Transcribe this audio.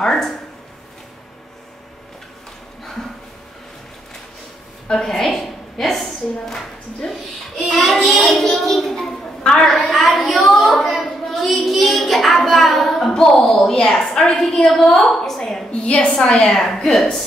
Okay. Yes, do you know what to do? Are you kicking a ball? A ball, yes. Are you kicking a ball? Yes, I am. Yes, I am. Good.